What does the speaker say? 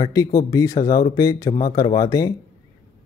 भट्टी को 20,000 रुपये जमा करवा दें।